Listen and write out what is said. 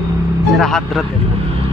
मेरा हाथ दर्द है।